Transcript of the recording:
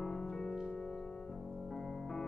(no speech)